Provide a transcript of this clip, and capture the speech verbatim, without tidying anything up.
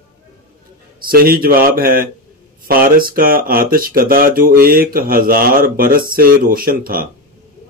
सही जवाब है फारस का आतिशकदा, जो एक हजार बरस से रोशन था।